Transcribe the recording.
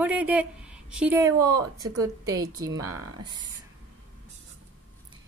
これでヒレを作っていきます。